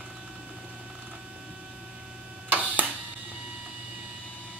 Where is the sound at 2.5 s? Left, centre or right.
Right.